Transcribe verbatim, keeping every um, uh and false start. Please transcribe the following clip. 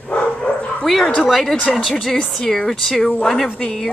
We are delighted to introduce you to one of the